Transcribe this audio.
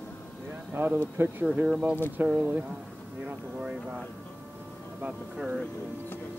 Out of the picture here momentarily. You don't have to worry about the curves.